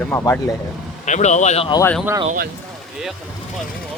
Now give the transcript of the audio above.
એમાં બાટલે છે. એમડો અવાજ, અવાજ હમણાં, અવાજ એક નંબર. હું.